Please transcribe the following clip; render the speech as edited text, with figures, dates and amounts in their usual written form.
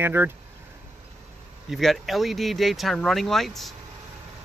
Standard. You've got LED daytime running lights.